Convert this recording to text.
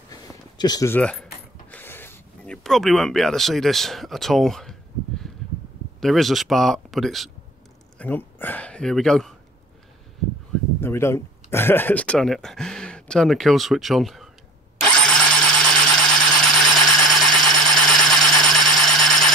Just as a, you probably won't be able to see this at all. There is a spark, but it's, hang on, here we go. No, we don't. Let's turn the kill switch on.